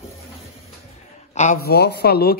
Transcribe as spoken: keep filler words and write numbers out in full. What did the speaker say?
A avó falou